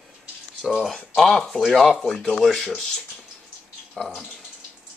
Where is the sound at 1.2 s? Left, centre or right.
Centre.